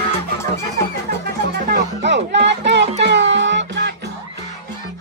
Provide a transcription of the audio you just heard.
รถตุ๊กตุ๊ก